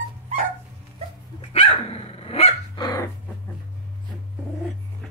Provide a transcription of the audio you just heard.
(no speech)